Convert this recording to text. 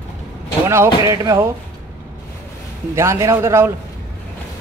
हो ना हो, क्रेट में हो, ध्यान देना उधर राहुल।